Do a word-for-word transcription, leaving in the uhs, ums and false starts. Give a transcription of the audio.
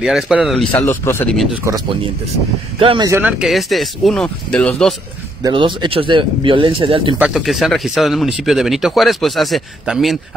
Para realizar los procedimientos correspondientes. Cabe mencionar que este es uno de los dos de los dos hechos de violencia de alto impacto que se han registrado en el municipio de Benito Juárez, pues hace también.